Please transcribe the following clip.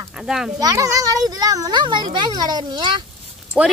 அதான் இடம் தான் கிடக்குதுல, முன்னா மாதிரி பேஞ்சு கிடக்குற நீ.